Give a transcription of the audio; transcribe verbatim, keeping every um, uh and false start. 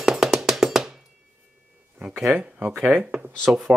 Okay, okay. So far.